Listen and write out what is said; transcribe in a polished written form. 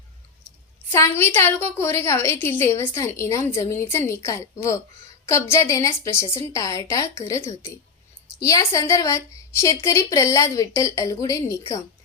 सांगवी तालुका कोरेगाव येथील देवस्थान इनाम जमिनीचा निकाल व कब्जा देण्यास प्रशासन टाळाटाळ करत होते. या संदर्भात शेतकरी प्रल्हाद विठ्ठल अलगुडे निकम.